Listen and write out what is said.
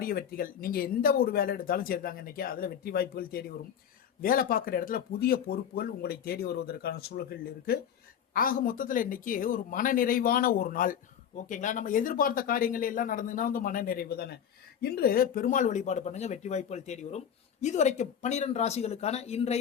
வெற்றிகள். நீங்கள் எந்த ஒரு வேலை எடுத்தாலும் சரிதாங்க, இன்னைக்கு அதில் வெற்றி வாய்ப்புகள் தேடி வரும். வேலை பார்க்குற இடத்துல புதிய பொறுப்புகள் உங்களை தேடி வருவதற்கான சூழல்கள் இருக்கு. ஆக மொத்தத்தில் இன்னைக்கு ஒரு மன நிறைவான ஒரு நாள். ஓகேங்களா? நம்ம எதிர்பார்த்த காரியங்கள் எல்லாம் நடந்ததுன்னா வந்து மன நிறைவு தானே. இன்று பெருமாள் வழிபாடு பண்ணுங்க, வெற்றி வாய்ப்புகள் தேடி வரும். இதுவரைக்கும் 12 ராசிகளுக்கான இன்றைய